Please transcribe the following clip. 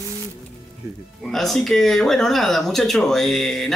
Así que, bueno, nada, muchachos.